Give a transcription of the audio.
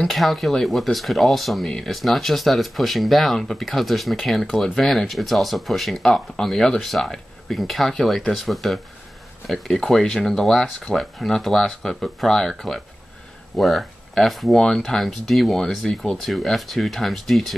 And calculate what this could also mean. It's not just that it's pushing down, but because there's mechanical advantage, it's also pushing up on the other side. We can calculate this with the equation in the last clip, not the last clip, but prior clip, where F1 times D1 is equal to F2 times D2.